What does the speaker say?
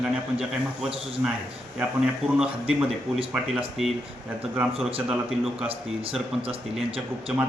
आपण ज्या काही महत्त्वाच्या सूचना आहेत त्या आपण या पूर्ण हद्दीमध्ये पोलीस पाटील असतील, त्यात ग्रामसुरक्षा दलातील लोक असतील, सरपंच असतील, यांच्या ग्रुपच्या माध्यमातून.